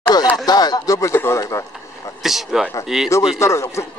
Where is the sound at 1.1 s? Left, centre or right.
Left.